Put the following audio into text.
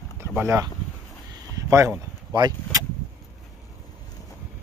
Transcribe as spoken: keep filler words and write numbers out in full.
Trabalhar. Vai, Honda. Vai.